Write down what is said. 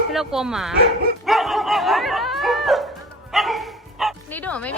ที่เรากลัวหมา นี่ดูเหมือนไม่มี